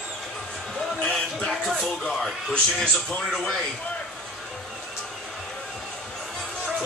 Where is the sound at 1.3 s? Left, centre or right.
Centre.